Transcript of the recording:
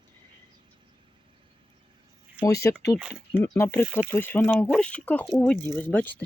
Ось як тут, наприклад, ось вона в горщиках у воді, ось бачите.